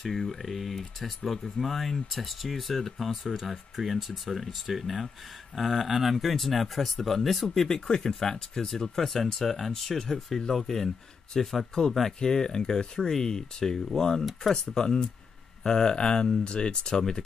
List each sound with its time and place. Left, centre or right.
0.0 s speech: centre
7.5 s speech: centre
11.7 s speech: left